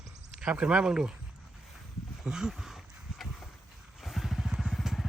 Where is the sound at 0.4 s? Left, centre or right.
Centre.